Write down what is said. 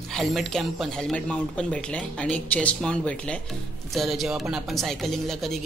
Helmet camp पण, helmet mount पण भेटलं आहे आणि एक चेस्ट माउंट भेटलं आहे. जर जेव्हा पण आपण सायकलिंगला कधी.